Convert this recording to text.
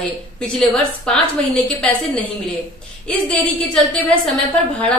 पिछले वर्ष 5 महीने के पैसे नहीं मिले। इस देरी के चलते वह समय पर भाड़ा।